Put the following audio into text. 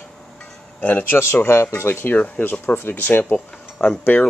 And it just so happens, like here, here's a perfect example. I'm barely